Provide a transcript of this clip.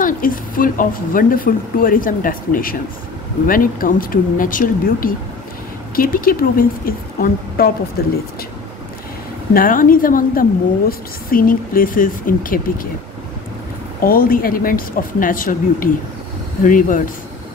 Is full of wonderful tourism destinations. When it comes to natural beauty, KPK province is on top of the list. Naran is among the most scenic places in KPK. All the elements of natural beauty, rivers,